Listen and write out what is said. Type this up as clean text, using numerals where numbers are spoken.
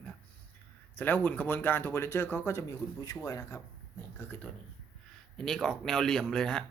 นะ เสร็จแล้วหุ่นขบวนการเทอร์โบเรนเจอร์เขาก็จะมีหุ่นผู้ช่วยนะครับนี่ก็คือตัวนี้ อันนี้ก็ออกแนวเหลี่ยมเลยนะฮะ